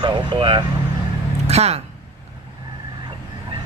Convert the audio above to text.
สองตัว ค่ะ